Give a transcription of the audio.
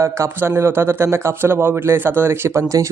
कापूस आणलेला होता, तर त्यांना कापसाला भाव भेटले 7185.